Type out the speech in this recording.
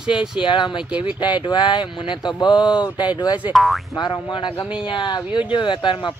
છે શિયાળામાં કેવી ટાઈટ હોય, મને તો બહુ ટાઈટ હોય છે. મારો માણા ગમે ત્યાં આવ્યો જો અત્યારમાં.